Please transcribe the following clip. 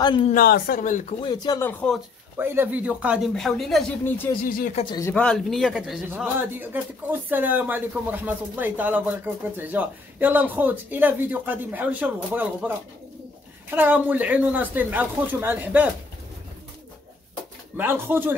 الناصر من الكويت. يلا الخوت، وإلى فيديو قادم بحول الله. جيبني تاجي كتعجبها البنية كتعجبها هادي، قالت لك السلام عليكم ورحمة الله تعالى وبركاته، كتعجبها. يلا الخوت، إلى فيديو قادم بحول. شوف الغبرة الغبرة، حنا راه مولعين وناشطين مع الخوت ومع الحباب، مع الخوت.